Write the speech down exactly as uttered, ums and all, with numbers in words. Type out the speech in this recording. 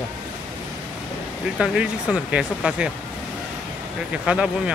일단 일직선으로 계속 가세요. 이렇게 가다 보면.